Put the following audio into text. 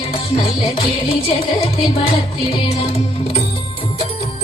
നല്ല കിളി ജഗത്തിൽ വളർത്തിടണം.